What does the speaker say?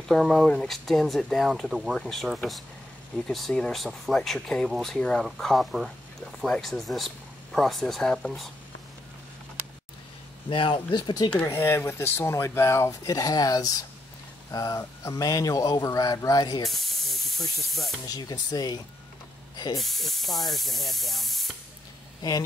Thermode and extends it down to the working surface. You can see there's some flexure cables here out of copper that flex as this process happens. Now, this particular head with this solenoid valve, it has a manual override right here. If you push this button, as you can see, it fires the head down. And